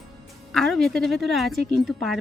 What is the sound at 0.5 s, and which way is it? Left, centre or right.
Speech, centre.